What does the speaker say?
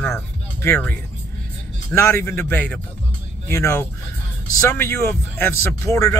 earth, period. Not even debatable. You know, some of you have supported